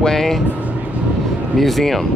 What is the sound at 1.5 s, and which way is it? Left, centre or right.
Speech, centre.